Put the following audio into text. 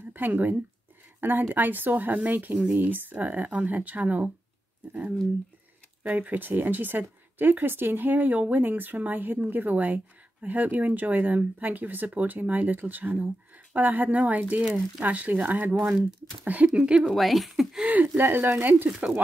A penguin. And I saw her making these on her channel. Very pretty. And she said, "Dear Christine, here are your winnings from my hidden giveaway. I hope you enjoy them. Thank you for supporting my little channel." Well, I had no idea, actually, that I had one hidden giveaway, let alone entered for one.